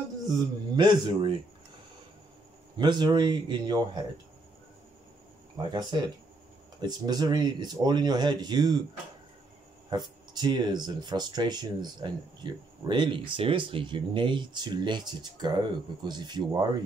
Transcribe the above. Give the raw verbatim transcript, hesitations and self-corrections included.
This is misery. Misery in your head. Like I said, it's misery. It's all in your head. You have tears and frustrations, and you really, seriously, you need to let it go, because if you worry,